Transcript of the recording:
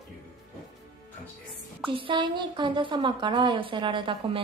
いう感じです。実際に患者様から寄せられたコメ